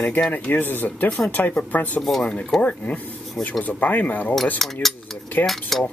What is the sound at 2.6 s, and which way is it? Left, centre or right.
Speech, left.